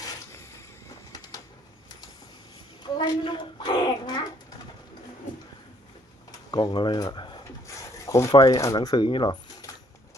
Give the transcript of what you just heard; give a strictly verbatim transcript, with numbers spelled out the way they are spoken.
อะไรไม่รู้แปลกนะ กล่องอะไรอ่ะ โคมไฟอ่านหนังสืออย่างนี้เหรอ?